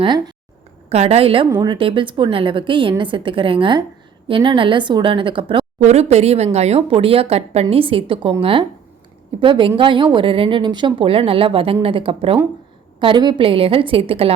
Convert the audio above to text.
கடாயில் 3 table spoon அளவுக்கு எண்ணெய் சேர்த்துக்கிறேங்க. எண்ணெய் நல்லா சூடானதுக்கப்புறம் ஒரு பெரிய வெங்காயம் பொடியாக கட் பண்ணி சேர்த்துக்கோங்க. இப்போ வெங்காயம் ஒரு 2 நிமிஷம் போல் நல்லா வதங்கினதுக்கப்புறம் கருவேப்பிலை இலைகள் சேர்த்துக்கலாம்.